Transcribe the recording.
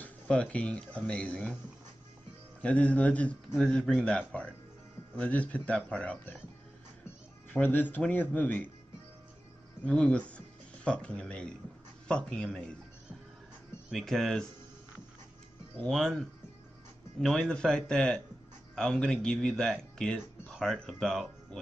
Fucking amazing. Let's just bring that part. Let's just put that part out there. For this 20th movie, the movie was fucking amazing. Fucking amazing. Because one, knowing the fact that I'm gonna give you that good part about